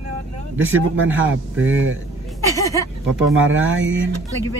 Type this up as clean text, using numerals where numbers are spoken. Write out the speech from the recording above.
Dia sibuk main HP. Papa marahin. Lagi.